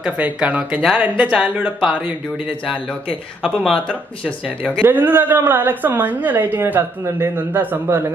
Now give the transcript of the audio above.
ഒക്കെ ഫേക്ക് ആണ്. ഓക്കെ, ഞാൻ എന്റെ ചാനലിലൂടെ പറയും, ഡ്യൂഡിന്റെ ചാനൽ. ഓക്കെ, അപ്പൊ മാത്രം വിശ്വസിച്ചാൽ മതി. ഓക്കെ, ഇന്ന് നമ്മൾ അലക്സ മഞ്ഞ ലൈറ്റ് ഇങ്ങനെ കത്തുന്നുണ്ട്. എന്താ സംഭവം?